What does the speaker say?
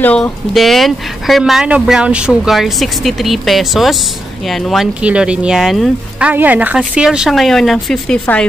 Then, Hermano Brown Sugar, 63 pesos. Yan, 1 kilo rin yan. Ah, yan, naka-sale siya ngayon ng 55.